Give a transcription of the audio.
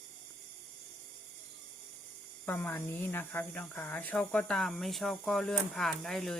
ประมาณนี้นะคะพี่น้องคะชอบก็ตามไม่ชอบก็เลื่อนผ่านได้เลย